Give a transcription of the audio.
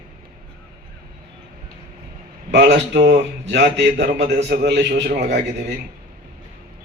ಬಹಳಷ್ಟು ಜಾತಿ ಧರ್ಮದ ಹೆಸರಲ್ಲಿ ಶೋಷಣೆ ಒಳಗಾಗಿದ್ದೀವಿ.